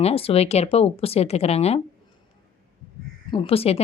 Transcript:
சுவைக்கேற்ப உப்பு சேர்த்துக்கிறேங்க. உப்பு சேர்த்து.